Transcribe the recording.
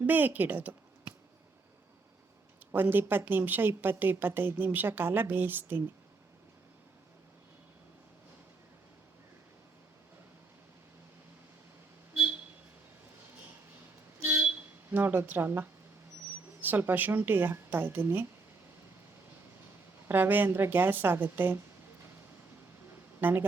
ಬೇಯಕ್ಕಿಡೋದು. ಒಂದು 20 ನಿಮಿಷ, 20-25 ನಿಮಿಷ ಕಾಲ ಬೇಯಿಸ್ತೀನಿ. ನೋಡಿದ್ರಲ್ಲ, ಸ್ವಲ್ಪ ಶುಂಠಿ ಹಾಕ್ತಾಯಿದ್ದೀನಿ. ರವೆ ಅಂದರೆ ಗ್ಯಾಸ್ ಆಗುತ್ತೆ ನನಗೆ.